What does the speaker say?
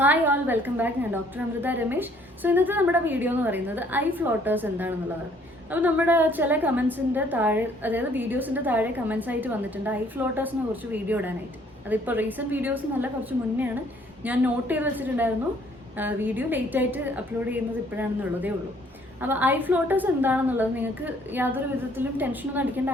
Hi all, welcome back. ഞാൻ doctor Amrita Ramesh. So ഇന്നത്തെ നമ്മുടെ വീഡിയോ എന്ന് പറയുന്നത് I floaters എന്താണെന്നുള്ളതാണ്. അപ്പോൾ നമ്മുടെ ചില കമൻസിന്റെ താഴെ, അതായത് വീഡിയോസിന്റെ താഴെ കമൻസ് ആയിട്ട് വന്നിട്ടുണ്ട് ഐ ഫ്ലോട്ടേഴ്സിനെ കുറിച്ച് വീഡിയോ ഇടാനായിട്ട്. അതിപ്പോൾ റീസെൻറ്റ് വീഡിയോസ് നല്ല കുറച്ച് മുന്നെയാണ് ഞാൻ നോട്ട് ചെയ്ത് വെച്ചിട്ടുണ്ടായിരുന്നു. വീഡിയോ ലേറ്റ് ആയിട്ട് അപ്ലോഡ് ചെയ്യുന്നത് ഇപ്പോഴാണെന്നുള്ളതേ ഉള്ളൂ. അപ്പോൾ I floaters എന്താണെന്നുള്ളത് നിങ്ങൾക്ക് യാതൊരു വിധത്തിലും ടെൻഷനൊന്നും അടിക്കേണ്ട.